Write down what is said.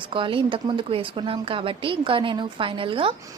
వేసుకోవాలి. ఇంతకు ముందుకు వేసుకున్నాం కాబట్టి ఇంకా నేను ఫైనల్గా.